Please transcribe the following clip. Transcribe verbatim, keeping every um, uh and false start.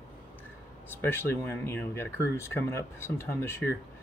Especially when, you know, we got a cruise coming up sometime this year.